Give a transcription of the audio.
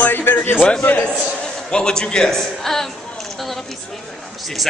You better get What? What would you guess? The little piece of paper. Exactly.